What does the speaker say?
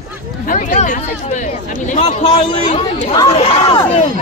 Come on, Carly.